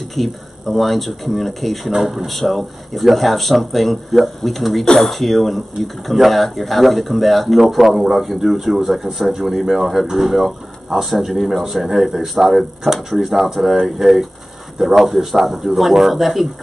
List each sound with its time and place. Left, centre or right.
0.1 s speech: centre